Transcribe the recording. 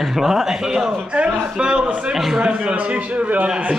What? Evan fell the same as the rest of us. He should have been on this.